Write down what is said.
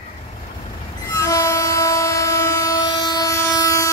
(no speech)